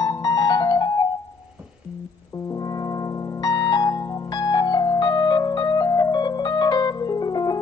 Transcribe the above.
(no speech)